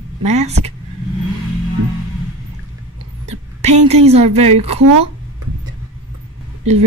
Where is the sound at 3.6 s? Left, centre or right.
Centre.